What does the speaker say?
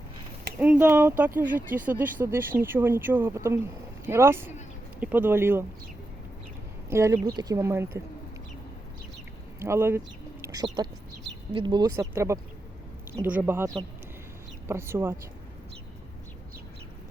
Да, отак і в житті. Сидиш, сидиш, нічого, нічого, а потім раз — і подвалило. Я люблю такі моменти. Але щоб так відбулося, треба дуже багато працювати.